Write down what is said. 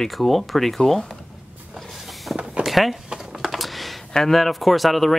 Pretty cool, pretty cool. Okay. And then, of course, out of the